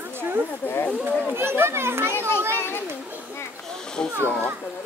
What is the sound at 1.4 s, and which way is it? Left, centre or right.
Speech, right.